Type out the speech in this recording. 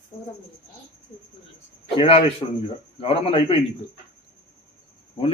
కేదారేశ్వరుని మీద. గౌరమ్మది అయిపోయింది ఇప్పుడు. ఓన్లీ.